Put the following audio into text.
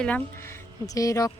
যে রক্ত।